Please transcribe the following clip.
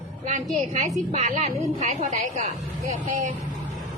ร้านเจ๊ขาย 10 บาท ร้านอื่นขายเท่าใดก็แล้วแต่